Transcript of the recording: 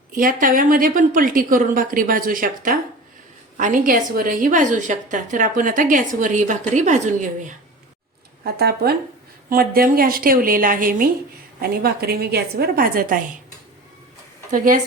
या तव्यामध्ये पण पलटी करून भाकरी भाजू शकता आणि गॅसवरही भाजू शकता. तर आपण आता गॅसवर ही भाकरी भाजून घेऊया. आता आपण मध्यम गॅस ठेवलेला आहे मी आणि भाकरी मी गॅसवर भाजत आहे. तर गॅस